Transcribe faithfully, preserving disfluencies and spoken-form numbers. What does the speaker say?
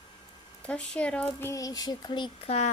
To się robi i się klika.